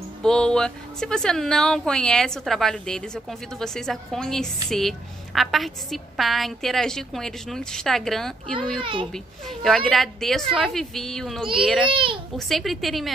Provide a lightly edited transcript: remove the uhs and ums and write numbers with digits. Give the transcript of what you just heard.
Boa. Se você não conhece o trabalho deles, eu convido vocês a conhecer, a participar, interagir com eles no Instagram e no YouTube. Eu agradeço a Vivi e o Nogueira por sempre terem me